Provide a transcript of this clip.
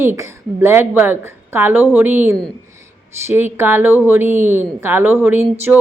Black বাক, কালো হরিণ, সেই কালো হরিণ, কালো হরিণ চোখ।